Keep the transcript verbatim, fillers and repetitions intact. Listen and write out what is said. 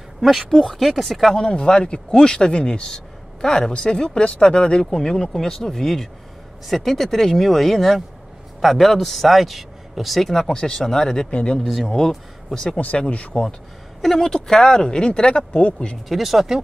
Mas por que que esse carro não vale o que custa, Vinícius? Cara, você viu o preço da tabela dele comigo no começo do vídeo. setenta e três mil aí, né? Tabela do site. Eu sei que na concessionária, dependendo do desenrolo, você consegue um desconto. Ele é muito caro, ele entrega pouco, gente. Ele só tem o